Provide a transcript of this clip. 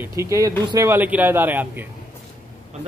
ठीक है, ये दूसरे वाले किराएदार हैं आपके।